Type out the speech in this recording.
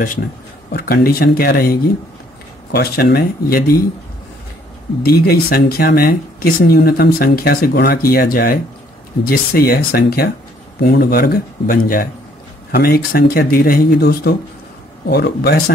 प्रश्न। और कंडीशन क्या रहेगी क्वेश्चन में, यदि दी गई संख्या में किस न्यूनतम संख्या से गुणा किया जाए जिससे यह संख्या पूर्ण वर्ग बन जाए। हमें एक संख्या दी रहेगी दोस्तों और वह